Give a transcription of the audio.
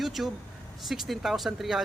YouTube, 16,300.